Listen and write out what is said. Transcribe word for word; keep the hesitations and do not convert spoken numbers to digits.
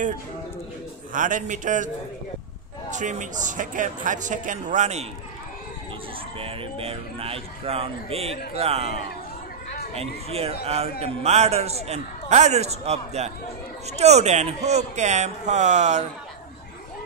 Hundred meters, three minutes, second, five second running. This is very, very nice ground, big ground. And here are the mothers and fathers of the student who came for.